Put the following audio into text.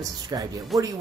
Subscribed yet, what are you